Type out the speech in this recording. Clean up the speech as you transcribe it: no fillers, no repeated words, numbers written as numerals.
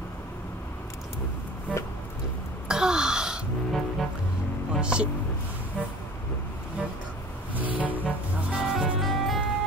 かあ、美味しい。